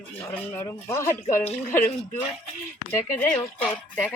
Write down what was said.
নরম নরম ভাত, গরম গরম দুধ, দেখা যায় ও দেখা।